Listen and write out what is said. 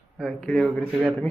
केळी वगैरे सगळे आता मी.